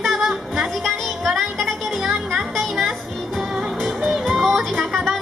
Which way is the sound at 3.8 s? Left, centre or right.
Centre.